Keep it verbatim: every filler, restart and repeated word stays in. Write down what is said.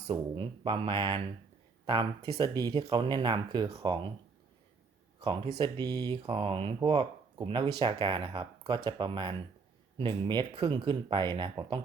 สูงประมาณตามทฤษฎีที่เขาแนะนำคือของ ของทฤษฎีของพวกกลุ่มนักวิชาการนะครับ ก็จะประมาณ หนึ่ง เมตรครึ่งขึ้นไปนะ ผมต้อง